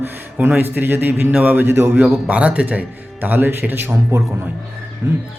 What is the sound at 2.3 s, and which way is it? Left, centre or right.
A man's voice, right.